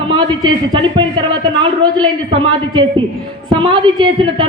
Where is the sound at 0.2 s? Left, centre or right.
Centre.